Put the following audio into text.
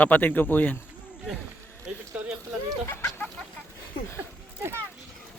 Kapatid ko po yan. May pictorial pala dito.